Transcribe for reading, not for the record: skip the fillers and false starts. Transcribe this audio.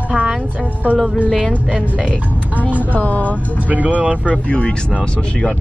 Pants are full of lint and like, ay nako. It's been going on for a few weeks now, so she got